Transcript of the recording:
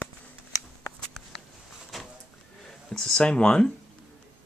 It's the same one.